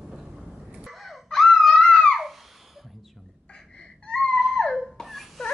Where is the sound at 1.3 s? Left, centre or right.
Centre.